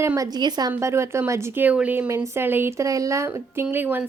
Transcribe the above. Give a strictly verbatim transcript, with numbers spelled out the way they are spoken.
ಮಜ್ಜಿಗೆ ಸಾಂಬಾರು ಅಥವಾ ಮಜ್ಜಿಗೆ ಹುಳಿ, ಮೆಣಸಳೆ ಈ ಥರ ಎಲ್ಲ ತಿಂಗ್ಳಿಗೆ ಒಂದು.